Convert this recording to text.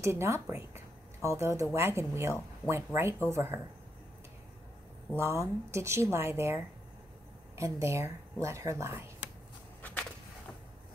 Did not break, although the wagon wheel went right over her. Long did she lie there, and there let her lie.